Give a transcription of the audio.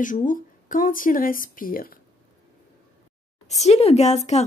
Jour quand il respire. Si le gaz